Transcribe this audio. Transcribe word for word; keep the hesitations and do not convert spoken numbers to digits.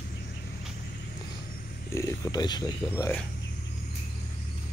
ये कटाई छटाई कर रहा है।